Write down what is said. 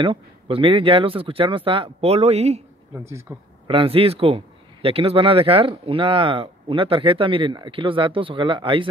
Bueno, pues miren, ya los escucharon, está Polo y Francisco. Francisco. Y aquí nos van a dejar una tarjeta, miren, aquí los datos, ojalá ahí se